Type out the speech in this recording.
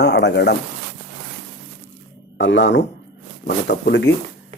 అడగడం. అల్లాను మన తప్పులకి